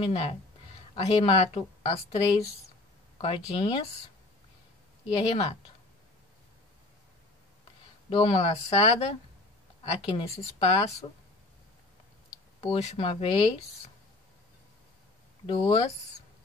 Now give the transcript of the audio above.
Terminar. Arremato as três cordinhas e arremato. Dou uma laçada aqui nesse espaço, puxo uma vez, duas.